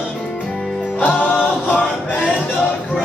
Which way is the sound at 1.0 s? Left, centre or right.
Left.